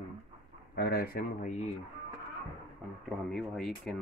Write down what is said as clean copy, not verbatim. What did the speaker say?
Agradecemos ahí a nuestros amigos ahí que